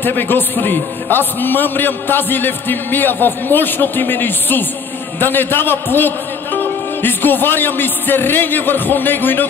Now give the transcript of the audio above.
Тебе, Господи, аз мъмрям тази левкемия в мощното име на Исус, да не дава плод. Изговарям изцерение върху него и.